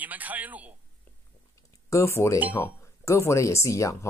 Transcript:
你们开路。戈弗雷哈，戈弗雷也是一样哈。